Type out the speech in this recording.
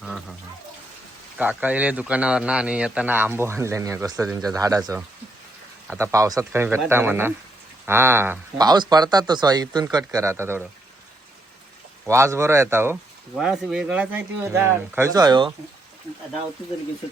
हा हा हा काका येले दुकानावर ना आणि येताना आंबो आणले नाही कसं त्यांच्या झाडाचं. आता पावसात काही भेटता म्हणा. हा, पाऊस पडतात तसो. इथून कट करा आता थोडं. वास बरं येता हो. वास वेगळाच आहे तो झाड. खयचो आहे हो? धावतो तरी.